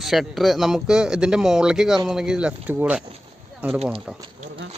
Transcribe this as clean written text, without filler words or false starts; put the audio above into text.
Shutter നമുക്ക് ഇതിന്റെ മുകളിലേക്ക് കയറുന്നുണ്ടെങ്കിൽ ലെഫ്റ്റ് കൂടെ അങ്ങോട്ട് പോകണം കേട്ടോ.